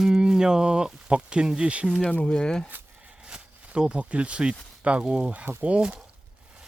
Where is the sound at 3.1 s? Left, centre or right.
Right.